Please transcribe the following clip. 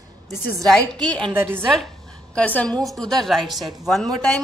This is right key and the result, cursor move to the right side. One more time.